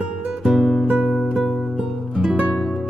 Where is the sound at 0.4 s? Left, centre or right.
Centre.